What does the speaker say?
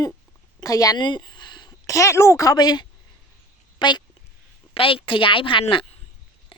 ขยัน แคะลูกเขาไปขยายพันธุ์อ่ะ